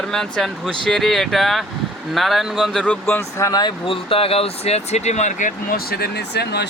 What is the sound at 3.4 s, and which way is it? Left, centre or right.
Speech, left.